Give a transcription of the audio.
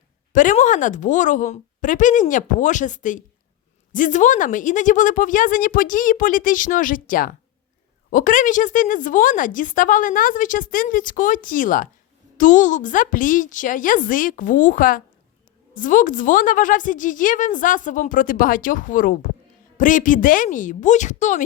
Перемога над ворогом, припинення пошестей. Зі дзвонами іноді були пов'язані події політичного життя. Окремі частини дзвона діставали назви частин людського тіла – тулуб, запліччя, язик, вуха. Звук дзвона вважався дієвим засобом проти багатьох хвороб. При епідемії будь-хто міг